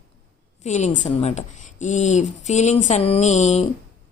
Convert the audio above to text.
Feelings అన్నమాట. ఈ feelings అన్నీ.